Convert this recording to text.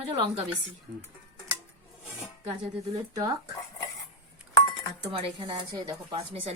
লঙ্কা বেশি, কাঁচা তেঁতুলের টক। আর তোমার এখানে আছে দেখো পাঁচ মেশালি।